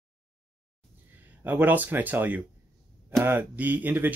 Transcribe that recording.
What else can I tell you? The individual